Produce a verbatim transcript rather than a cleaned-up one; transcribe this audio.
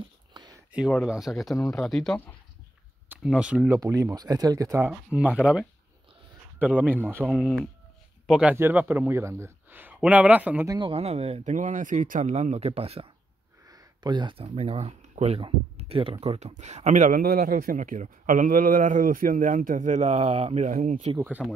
Y gorda, o sea que esto en un ratito nos lo pulimos. Este es el que está más grave, pero lo mismo, son pocas hierbas pero muy grandes. Un abrazo, no tengo ganas de, tengo ganas de seguir charlando, ¿qué pasa? Pues ya está, venga, va, cuelgo, cierro, corto. Ah, mira, hablando de la reducción, no quiero. Hablando de lo de la reducción de antes de la... Mira, es un ficus que se ha muerto.